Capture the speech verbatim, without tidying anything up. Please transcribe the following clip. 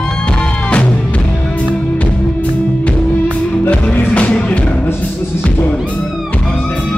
Let the music take you now. Let's just, let's just enjoy this, right? All right, stand.